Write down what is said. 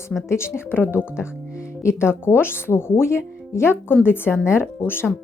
Косметичних продуктах і також слугує як кондиціонер у шампуні.